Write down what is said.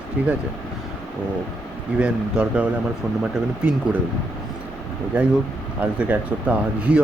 ঠিক আছে? তো ইভেন দরকার হলে আমার ফোন নাম্বারটা ওখানে পিন করে দেবো। তো যাই হোক, আজ থেকে এক সপ্তাহ আগেই।